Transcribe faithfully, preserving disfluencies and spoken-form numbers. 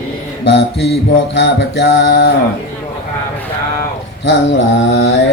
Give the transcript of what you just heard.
บาปที่พวกข้าพเจ้า ทั้งหลาย